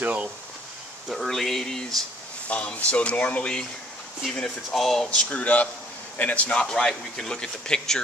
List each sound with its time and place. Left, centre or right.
0.0 s speech: right
1.0 s speech: centre
2.4 s speech: left
4.6 s speech: centre
5.0 s speech: left